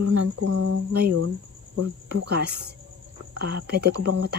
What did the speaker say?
Ko ngayon o bukas, pwede ko bang